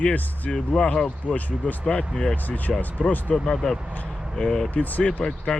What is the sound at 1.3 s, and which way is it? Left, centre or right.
Speech, left.